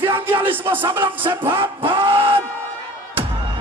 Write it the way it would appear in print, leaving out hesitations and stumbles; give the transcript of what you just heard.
If your girl is must have belong, say pop, pop.